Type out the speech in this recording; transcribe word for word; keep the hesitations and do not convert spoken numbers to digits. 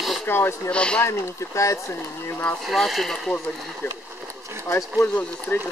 Выпускалась не рабами, не китайцами, не на ослах и на козах диких, а использовалась для строительства.